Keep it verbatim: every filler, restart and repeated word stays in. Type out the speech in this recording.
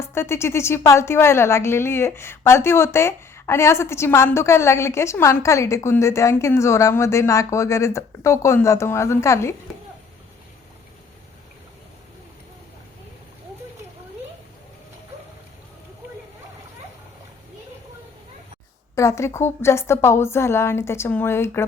मस्त तिची तिची पालथी व्हायला लागलेली आहे. पालथी होते आणि असं तिची मान दुखायला लागली की अशी मान खाली टेकून देते, आणखीन जोरामध्ये नाक वगैरे टोकून जातो मग अजून खाली. रात्री खूप जास्त पाऊस झाला आणि त्याच्यामुळे इकडं.